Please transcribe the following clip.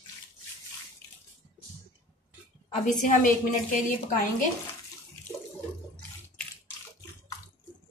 अब इसे हम 1 मिनट के लिए पकाएंगे।